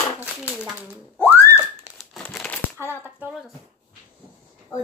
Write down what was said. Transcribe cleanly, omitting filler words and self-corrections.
샀습니다. 하나가 딱 떨어졌어.